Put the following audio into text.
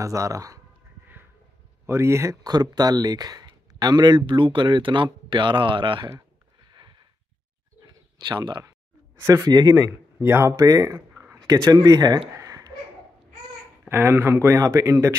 नज़ारा। और ये है Khurpatal lake, emerald blue colour इतना प्यारा आ रहा है, शानदार। सिर्फ यही नहीं, यहाँ पे किचन भी है एंड हमको यहाँ पे इंडक्शन।